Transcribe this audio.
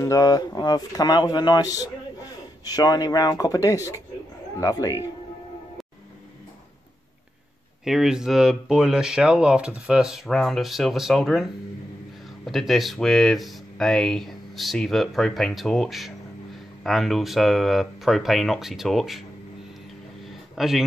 And I've come out with a nice shiny round copper disc. Lovely. Here is the boiler shell after the first round of silver soldering. I did this with a Sievert propane torch and also a propane oxy torch. As you can